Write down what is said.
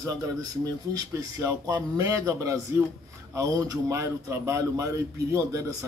Um agradecimento em especial com a Mega Brasil, aonde o Mário trabalha. O Mário é Ipirondé dessa